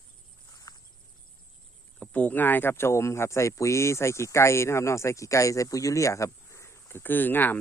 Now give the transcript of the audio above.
ก็ปลูกง่ายครับชะอมครับใส่ปุ๋ยใส่ขี้ไก่นะครับเนาะใส่ขี้ไก่ใส่ปุ๋ยยูเรียครับ ก็คืองาม